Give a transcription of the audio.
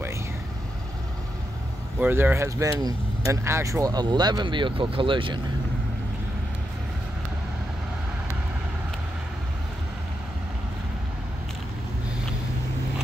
Where there has been an actual 11 vehicle collision.